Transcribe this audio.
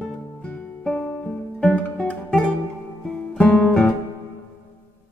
(no speech)